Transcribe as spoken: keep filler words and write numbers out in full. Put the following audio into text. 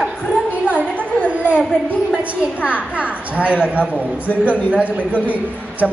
กับเครื่องนี้เลยนั่นก็คือ Lay's Vending Machine ค่ะ ค่ะ ใช่แล้วครับผม ซึ่งเครื่องนี้นะจะเป็นเครื่องที่จะ